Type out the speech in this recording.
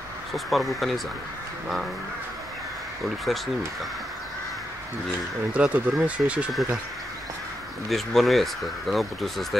S-o spart vulcanizarea. Da, nu lipsește nimica. Au intrat, au dormit și au ieșit și au plecat. Deci bănuiesc că nu au putut să stea.